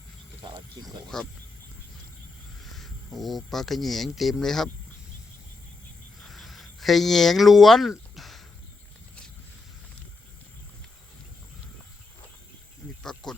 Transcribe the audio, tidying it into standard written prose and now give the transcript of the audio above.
สารคลิปก่อน โอ้ครับ โอ้ปลากระแหยงเต็มเลยครับ ไข่แหยงล้วน มีปลากด